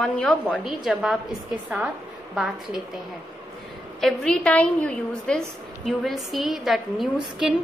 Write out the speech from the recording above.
On your body जब आप इसके साथ बाथ लेते हैं। Every time you use this, you will see that new skin.